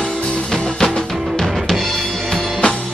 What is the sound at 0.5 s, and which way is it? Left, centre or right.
Music, centre.